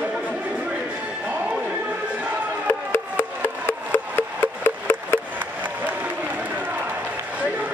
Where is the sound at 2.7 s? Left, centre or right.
Left.